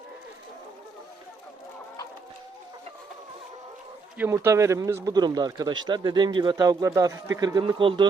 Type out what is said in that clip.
Yumurta verimimiz bu durumda arkadaşlar. Dediğim gibi tavuklarda hafif bir kırgınlık oldu.